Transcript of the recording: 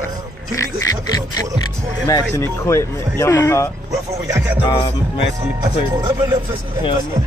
Matching equipment, Yamaha. Matching equipment, helmet.